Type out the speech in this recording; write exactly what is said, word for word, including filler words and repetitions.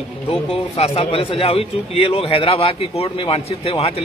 दो को सात साल पहले सजा हुई। चूंकि ये लोग हैदराबाद की कोर्ट में वांछित थे, वहां चले।